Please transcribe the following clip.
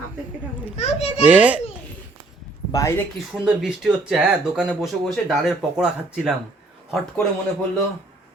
এ বাইরে কি সুন্দর বৃষ্টি হচ্ছে। হ্যাঁ, দোকানে বসে বসে ডালের পকোড়া খাচ্ছিলাম, হট করে মনে পড়লো।